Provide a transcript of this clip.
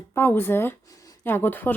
Pauzę. Jak otworzę.